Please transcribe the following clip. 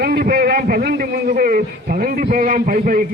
పదండి పోదాం, పదండి ముందుకు, పదండి పోదాం పై పైకి.